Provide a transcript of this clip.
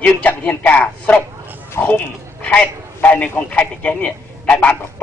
យើងចាត់វិធានការស្រុកឃុំខេត្តដែលនៅក្នុងខេត្តក្រចេះនេះដែលបានប្រ